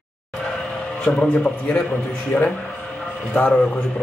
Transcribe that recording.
Siamo pronti a partire, pronti a uscire. Il taro è quasi pronto.